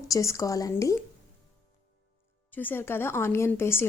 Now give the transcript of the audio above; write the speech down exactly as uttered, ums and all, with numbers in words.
చేసుకోవాలండి. చూసారు కదా, ఆనియన్ పేస్ట్.